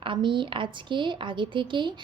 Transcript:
আমি আজকে আগে থেকেই।